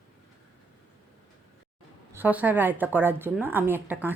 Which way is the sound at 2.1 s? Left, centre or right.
Centre.